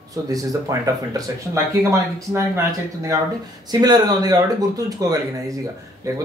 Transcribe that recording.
So this is the point of intersection. లక్కీగా మనకి ఇచ్చిన దానికి మ్యాచ్ అవుతుంది కాబట్టి, సిమిలర్గా ఉంది కాబట్టి గుర్తుంచుకోగలిగిన ఈజీగా. లేకపోతే.